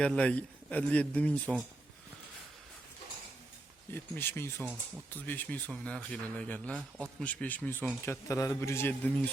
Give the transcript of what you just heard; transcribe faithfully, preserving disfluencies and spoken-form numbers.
Ellik yetti ming so'm. Yetmish ming so'm, o'ttiz besh ming so'm narxi laganlar, oltmish besh ming so'm, kattalari bir yuz yetti ming.